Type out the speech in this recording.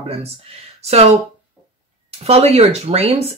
Problems. So follow your dreams.